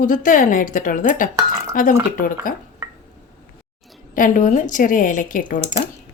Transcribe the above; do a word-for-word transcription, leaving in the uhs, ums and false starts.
കുതിർത്താണ് എടുത്തിട്ടുള്ളത് കേട്ടോ. അത് നമുക്ക് ഇട്ട് കൊടുക്കാം. രണ്ട് മൂന്ന് ചെറിയ ഏലക്ക ഇട്ട് കൊടുക്കാം.